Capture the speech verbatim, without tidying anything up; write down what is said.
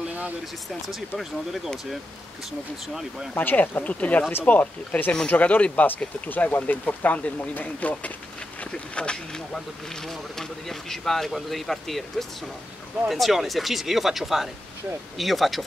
Allenate resistenza, sì, però ci sono delle cose che sono funzionali poi anche Ma certo, a tutti gli altri sport. Per esempio un giocatore di basket, tu sai quanto è importante il movimento, cioè il bacino, quando ti devi muovere, quando devi anticipare, quando devi partire. Questi sono, no, attenzione, esercizi che io faccio fare. Certo. Io faccio